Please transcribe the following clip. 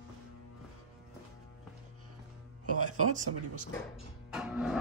Well, I thought somebody was.